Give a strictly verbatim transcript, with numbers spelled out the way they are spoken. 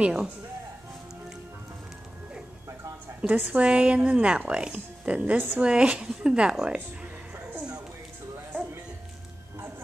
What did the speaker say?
You. This way and then that way. Then this way and then that way.